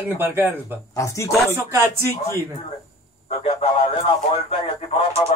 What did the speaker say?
Παρκάρισμα. Αυτή Τόσο κατσίκι είναι. Τον καταλαβαίνω απόλυτα γιατί πρόσφατα.